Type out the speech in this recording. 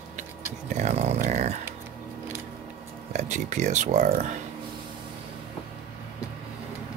Get down on there. That GPS wire.